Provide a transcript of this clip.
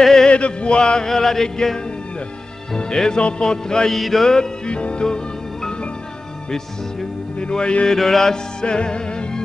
De voir la dégaine des enfants trahis de Puteaux, messieurs les noyés de la Seine.